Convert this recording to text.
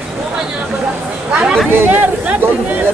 Don't.